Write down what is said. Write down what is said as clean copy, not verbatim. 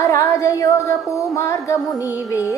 రాజయోగపు మార్గము నీవే.